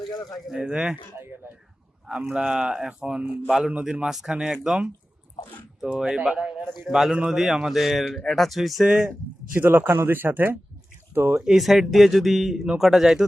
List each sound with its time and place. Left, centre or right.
0.4 s speech: centre
2.0 s speech: centre
5.9 s a man's voice: centre
9.0 s speech: right
11.4 s a man's voice: centre